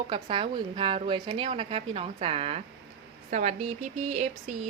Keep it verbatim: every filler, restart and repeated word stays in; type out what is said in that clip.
บกับสาวหวึงพารวย Channel นะคะพี่น้องจ๋า สวัสดีพี่พี่ FC.